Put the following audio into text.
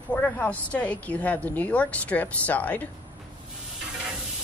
Porterhouse steak, you have the New York strip side.